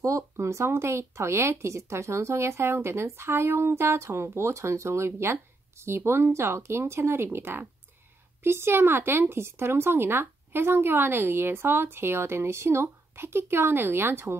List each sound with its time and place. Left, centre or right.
0.0 s speech: right